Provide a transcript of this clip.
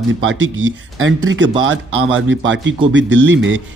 आदमी पार्टी की एंट्री के बाद आम आदमी पार्टी को भी दिल्ली में